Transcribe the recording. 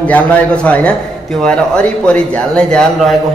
झ्याल रहेको छ हैन, त्यो भएर वरिपरि झ्याल नै झ्याल रहेको।